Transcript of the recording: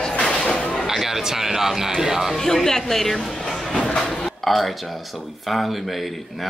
I gotta turn it off now, y'all. He'll be back later. All right, y'all, so we finally made it. Now